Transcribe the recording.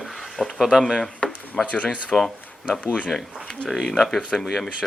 Odkładamy macierzyństwo na później, czyli najpierw zajmujemy się